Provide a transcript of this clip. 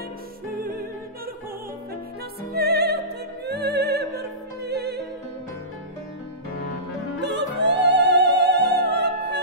Ein schöner Hofen, das Gärten überfliegt. Da wo